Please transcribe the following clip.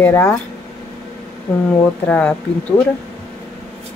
Com outra pintura.